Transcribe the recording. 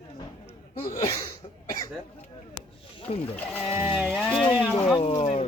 সুন্দর সুন্দর।